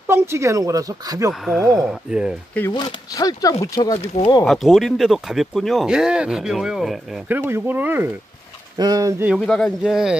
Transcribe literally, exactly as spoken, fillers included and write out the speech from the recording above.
뻥튀기 해놓은 거라서 가볍고. 아, 예. 이걸 살짝 묻혀가지고. 아, 돌인데도 가볍군요. 예, 가벼워요. 예, 예, 예. 그리고 이거를 어, 이제 여기다가 이제.